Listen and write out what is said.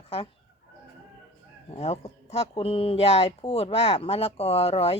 คะ แล้วถ้าคุณยายพูดว่ามะละกอร้อย